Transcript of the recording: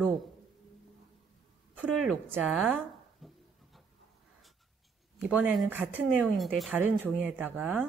록, 푸를 녹자. 이번에는 같은 내용인데 다른 종이에다가.